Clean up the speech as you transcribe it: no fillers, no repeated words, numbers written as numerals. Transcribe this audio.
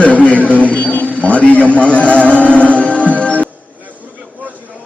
வேண்டும் மாரியம்மா.